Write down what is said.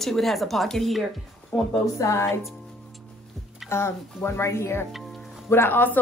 Too, it has a pocket here on both sides. One right here. What I also